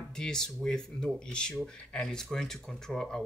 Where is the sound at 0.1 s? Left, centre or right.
Centre.